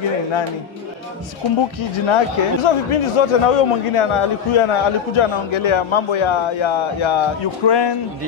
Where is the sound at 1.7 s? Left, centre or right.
Left.